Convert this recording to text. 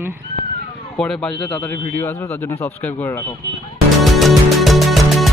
পরে বাজলে তাড়াতাড়ি ভিডিও আসবে, তার জন্য সাবস্ক্রাইব করে রাখো।